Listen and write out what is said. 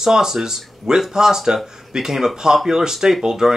Sauces with pasta became a popular staple during